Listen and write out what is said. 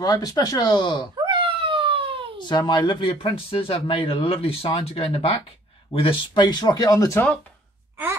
Special. Hooray! So my lovely apprentices have made a lovely sign to go in the back with a space rocket on the top.